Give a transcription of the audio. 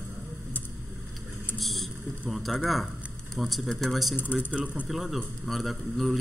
O ponto H. O ponto CPP vai ser incluído pelo compilador. Na hora no.